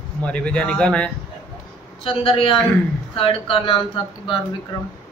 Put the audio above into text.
हमारे वैज्ञानिक है। चंद्रयान थर्ड का नाम था आपकी बार विक्रम।